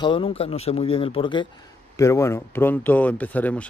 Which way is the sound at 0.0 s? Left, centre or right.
Left.